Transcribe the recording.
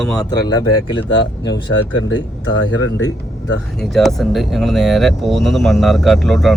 മാത്രമല്ല, ബാക്കിൽ ഇതാ നൗഷാഖ് ഉണ്ട്, താഹിറുണ്ട്, ഇതാ നിജാസ് ഉണ്ട്. ഞങ്ങൾ നേരെ പോകുന്നത് മണ്ണാർക്കാട്ടിലോട്ടാണ്.